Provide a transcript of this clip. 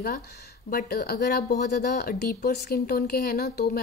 but अगर आप बहुत ज़्यादा deeper skin tone के हैं ना तो मैं